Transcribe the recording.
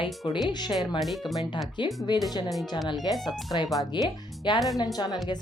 Like ಕೊಡಿ, share ಮಾಡಿ, comment ಹಾಕಿ. ವೇದ ಜನನಿ ಚಾನಲ್ಗೆ ಸಬ್ಸ್ಕ್ರೈಬ್ ಆಗಿ. ಯಾರ್ಯಾರು ನನ್ನ ಚಾನಲ್ಗೆ